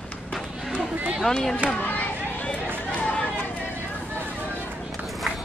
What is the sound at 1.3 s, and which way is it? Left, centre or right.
Speech, centre.